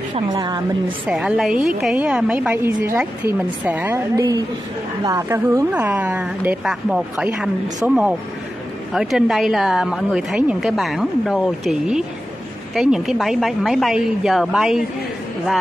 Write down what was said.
Rằng là mình sẽ lấy cái máy bay EasyJet thì mình sẽ đi vào cái hướng depart 1, khởi hành số 1. Ở trên đây là mọi người thấy những cái bản đồ chỉ những cái máy bay giờ bay và.